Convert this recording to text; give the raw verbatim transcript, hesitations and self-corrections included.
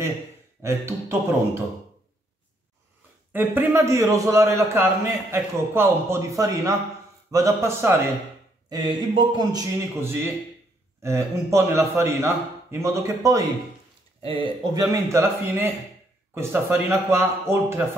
È tutto pronto. E prima di rosolare la carne, ecco qua ho un po' di farina, vado a passare eh, i bocconcini così, eh, un po' nella farina, in modo che poi eh, ovviamente alla fine questa farina qua, oltre a